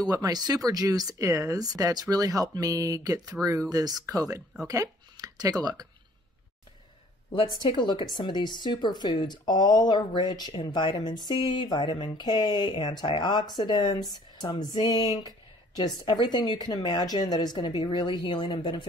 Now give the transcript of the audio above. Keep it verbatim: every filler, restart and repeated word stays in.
What my super juice is that's really helped me get through this COVID, okay? Take a look. Let's take a look at some of these superfoods. All are rich in vitamin C, vitamin K, antioxidants, some zinc, just everything you can imagine that is gonna be really healing and beneficial.